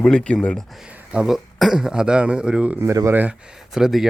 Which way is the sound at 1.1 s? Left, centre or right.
Centre.